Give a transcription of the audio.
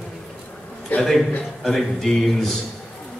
I think Dean's.